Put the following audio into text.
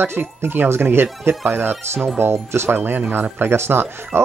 Actually thinking I was going to get hit by that snowball just by landing on it, but I guess not.